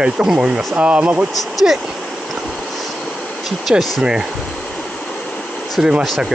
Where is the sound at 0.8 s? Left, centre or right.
Right.